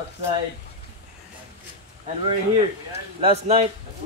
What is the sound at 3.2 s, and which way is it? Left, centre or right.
Speech, centre.